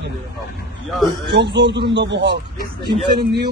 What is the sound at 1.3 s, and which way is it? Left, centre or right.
A man's voice, right.